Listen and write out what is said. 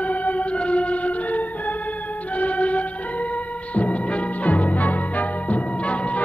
(no speech)